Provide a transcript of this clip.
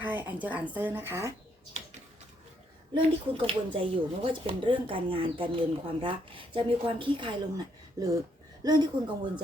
ไพ่ Angel Answer นะคะ เรื่องที่คุณกังวลใจอยู่ไม่ว่าจะเป็นเรื่องการงานการเงินความรัก จะมีความคลี่คลายลงนะหรือเรื่องที่คุณกังวลใจ